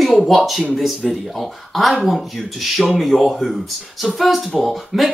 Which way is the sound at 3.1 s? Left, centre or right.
Centre.